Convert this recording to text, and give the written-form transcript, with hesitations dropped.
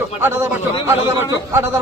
8500, 8500, 8000।